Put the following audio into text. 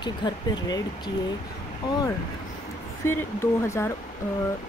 के घर पे रेड किए और फिर 2000।